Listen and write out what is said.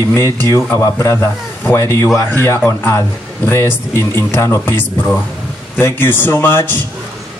Made you our brother while you are here on earth. Rest in eternal peace, bro. Thank you so much.